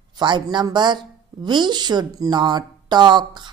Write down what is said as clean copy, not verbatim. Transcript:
5 number, we should not talk